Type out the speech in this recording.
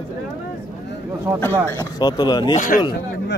Yo'q, sotiladi. Sotiladi. Nechi pul?